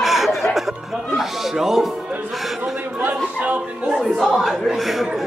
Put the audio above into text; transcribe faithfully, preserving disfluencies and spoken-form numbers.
Shelf? There's, there's only one shelf in this room.